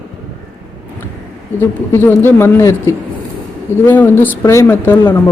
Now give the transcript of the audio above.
இது வந்து மண் நேர்த்தி. இதுவே வந்து ஸ்ப்ரே மெத்தடில் நம்ம.